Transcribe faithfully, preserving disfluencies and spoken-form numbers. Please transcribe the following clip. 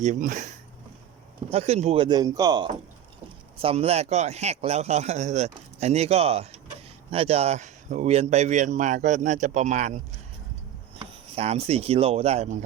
ยิ้ม ถ้าขึ้นภูกระดึงก็ ซำแรกก็แหกแล้วครับ อันนี้ก็ น่าจะเวียนไปเวียนมาก็น่าจะประมาณ สามสี่กิโลได้มั้งครับ